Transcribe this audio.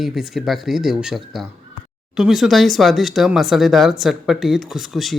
Biscuit भाकरी देऊ शकता. तुम्ही सुद्धा ही स्वादिष्ट, मसालेदार, चटपटीत, खुसखुशीत.